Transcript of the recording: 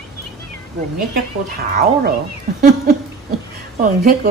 Buồn nhất chắc cô Thảo rồi. Buồn nhất cô.